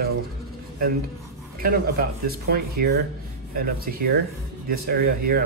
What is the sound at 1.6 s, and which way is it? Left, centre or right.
Speech, right.